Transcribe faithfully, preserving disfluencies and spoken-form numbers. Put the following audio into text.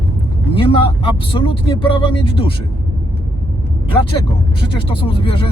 Nie ma absolutnie prawa mieć duszy. Dlaczego? Przecież to są zwierzęta.